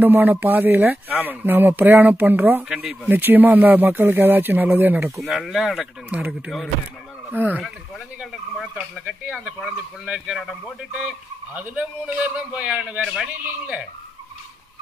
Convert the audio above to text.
பாதையில நாம பிரயாணம் பண்றோம். நிச்சயமா அந்த மக்களுக்கு ஏதாச்சும் நல்லதே நடக்கும். நல்லா நடக்கட்டும். நடக்கட்டும். அந்த குழந்தைகள் இருக்கும் தோட்டத்தில் கட்டி அந்த குழந்தை புள்ள இருக்கிற இடம் போட்டுட்டு அதுல 3 பேர் தான் போய் ஆகணும், வேற வழி இல்லைங்களே.